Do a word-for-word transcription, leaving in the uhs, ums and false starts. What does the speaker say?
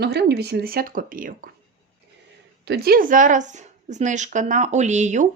гривню вісімдесят копійок. Тоді зараз знижка на олію.